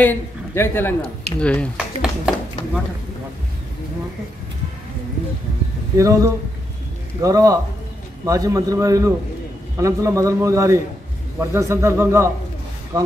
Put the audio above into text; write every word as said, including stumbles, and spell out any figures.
జై తెలంగాణ. ఈరోజు గౌరవ మాజీ మంత్రివర్యులు అనంతుల మదన్ మోహన్ గారి వర్ధంతి సందర్భంగా.